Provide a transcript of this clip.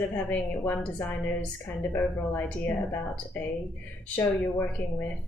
Of having one designer's kind of overall idea about a show you're working with.